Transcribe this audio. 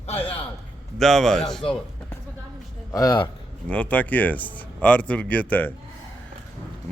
A jak? Dawaj. Jak, zobacz. A jak? No tak jest. Artur GT.